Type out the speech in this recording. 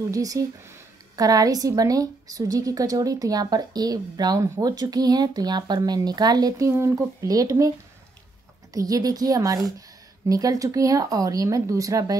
सूजी सी करारी सी बने सूजी की कचौड़ी। तो यहाँ पर ये ब्राउन हो चुकी हैं, तो यहाँ पर मैं निकाल लेती हूँ इनको प्लेट में। तो ये देखिए हमारी निकल चुकी है और ये मैं दूसरा बैच।